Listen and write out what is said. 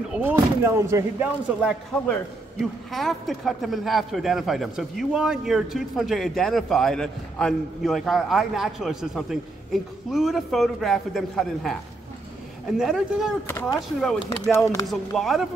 Old Hydnellums or Hydnellums that lack color, you have to cut them in half to identify them. So if you want your tooth fungi identified on, like iNaturalist or something, include a photograph of them cut in half. And the other thing I would caution about with Hydnellums is a lot of